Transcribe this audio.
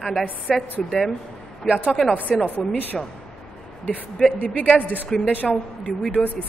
And I said to them, you are talking of sin of omission. The biggest discrimination the widows is